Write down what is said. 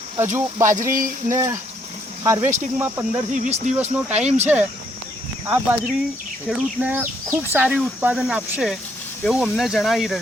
હજુ બાજરીને હાર્વેસ્ટિંગમાં 15થી 20 દિવસનો ટાઈમ છે. આ બાજરી ખેડૂતને ખૂબ સારી ઉત્પાદન આપશે એવું અમને જણાવી રહ્યું.